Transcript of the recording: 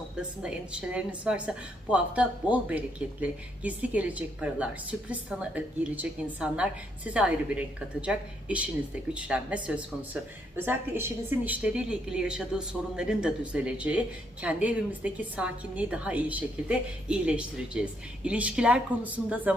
Noktasında endişeleriniz varsa bu hafta bol bereketli, gizli gelecek paralar, sürpriz sana gelecek insanlar size ayrı bir renk katacak. Eşinizde güçlenme söz konusu. Özellikle eşinizin işleriyle ilgili yaşadığı sorunların da düzeleceği, kendi evimizdeki sakinliği daha iyi şekilde iyileştireceğiz. İlişkiler konusunda zaman